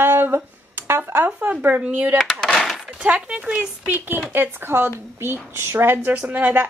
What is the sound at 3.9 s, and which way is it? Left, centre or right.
Speech, right.